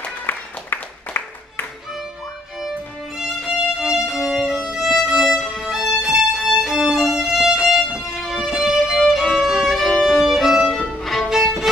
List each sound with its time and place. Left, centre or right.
0.3 s music: left
3.2 s violin: centre
5.4 s violin: centre
5.7 s music: centre
10.9 s violin: centre
11.2 s music: centre